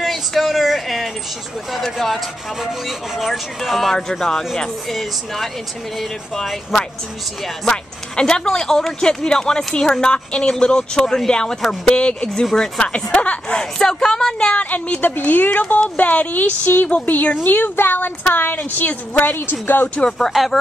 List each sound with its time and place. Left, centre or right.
0.0 s a sound: centre
1.7 s speech: centre
3.2 s speech: centre
7.6 s speech: centre
11.9 s speech: left
13.6 s speech: centre
14.5 s speech: left
15.5 s speech: left
19.6 s speech: left
20.1 s speech: centre